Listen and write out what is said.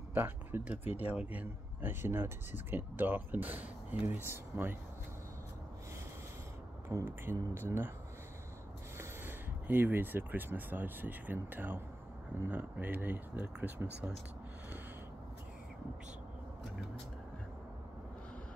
Back with the video again. As you notice, it's getting dark, and here is my pumpkins and that. Here is the Christmas lights, as you can tell, and that really the Christmas lights. Oops.